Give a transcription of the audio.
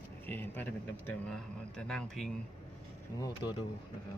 โอเคเห็นป้ายทะเบียนเต็มๆนะมันจะนั่งพิง ชะโงกตัวดูนะครับ